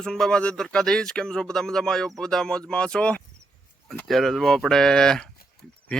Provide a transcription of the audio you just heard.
સુંબામાં જય દ્વારકાધીશ. કેમ છો બધા? મજામાં? આવ્યો બધા મોજમાં છો? અત્યારે જો આપણે.